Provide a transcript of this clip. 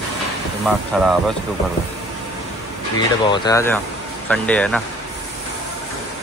दिमाग ख़राब है उसके ऊपर। भीड़ बहुत है आज, यहाँ संडे है ना।